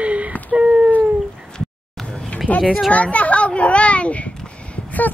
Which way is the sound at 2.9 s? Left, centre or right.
Left.